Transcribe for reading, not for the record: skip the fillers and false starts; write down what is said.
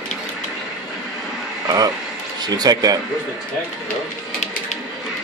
Up. She can take that. Where's the tech, bro?